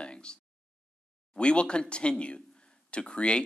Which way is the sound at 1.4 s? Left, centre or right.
Left.